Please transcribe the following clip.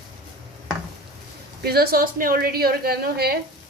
Pizza sauce में already oregano है।